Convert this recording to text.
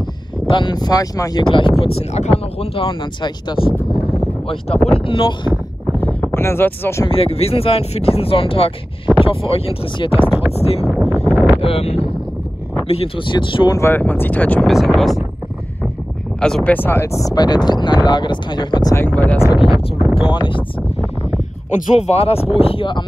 Dann fahre ich mal hier gleich kurz den Acker noch runter und dann zeige ich das euch da unten noch. Und dann soll es auch schon wieder gewesen sein für diesen Sonntag. Ich hoffe, euch interessiert das trotzdem. Mich interessiert es schon, weil man sieht halt schon ein bisschen was. Also besser als bei der dritten Anlage, das kann ich euch mal zeigen, weil da ist wirklich absolut gar nichts. Und so war das, wo ich hier am